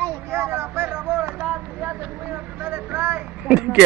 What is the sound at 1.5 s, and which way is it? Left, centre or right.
Vehicle, right.